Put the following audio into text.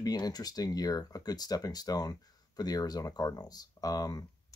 Be an interesting year, a good stepping stone for the Arizona Cardinals.